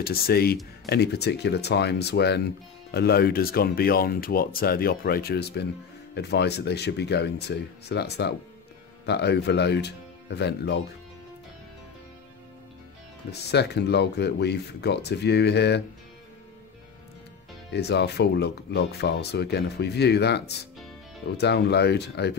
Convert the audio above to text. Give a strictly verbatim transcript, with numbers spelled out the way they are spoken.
To see any particular times when a load has gone beyond what uh, the operator has been advised that they should be going to. So that's that, that overload event log. The second log that we've got to view here is our full log, log file. So again, if we view that, it will download, open.